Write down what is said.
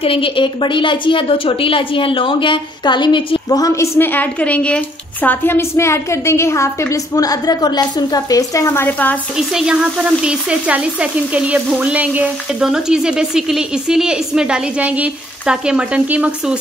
करेंगे। एक बड़ी इलायची है, दो छोटी इलायची है, लौंग है, काली मिर्ची, वो हम इसमें ऐड करेंगे। साथ ही हम इसमें ऐड कर देंगे half table spoon अदरक और लहसुन का पेस्ट है हमारे पास। इसे यहाँ पर हम 30 से 40 सेकंड के लिए भून लेंगे। ये दोनों चीजें बेसिकली इसीलिए इसमें डाली जाएंगी ताकि मटन की मखसूस।